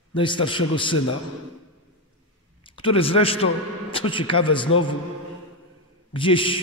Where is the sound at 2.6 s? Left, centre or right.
Centre.